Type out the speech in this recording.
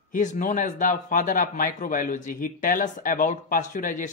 He is known as the father of microbiology. He tells us about pasteurization.